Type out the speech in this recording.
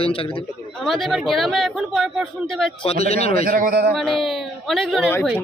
চাকরি দেবে? আমাদের এবার গ্রামে এখন পর পর শুনতে পাচ্ছি। কতজনের হয়েছে? মানে অনেক জনের হয়েছে।